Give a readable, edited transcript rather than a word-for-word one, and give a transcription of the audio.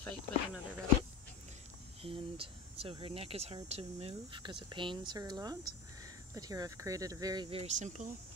Fight with another rabbit, and so her neck is hard to move because it pains her a lot. But here I've created a very, very simple